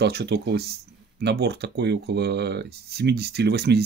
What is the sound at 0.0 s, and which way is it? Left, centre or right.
Speech, right.